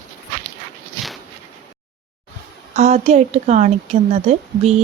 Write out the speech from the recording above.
ആദ്യമായിട്ട് കാണിക്കുന്നത്.